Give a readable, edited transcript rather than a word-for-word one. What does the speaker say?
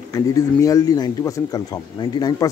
And it is merely 90% confirm, 99%